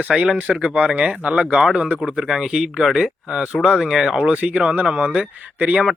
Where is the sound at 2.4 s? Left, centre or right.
Centre.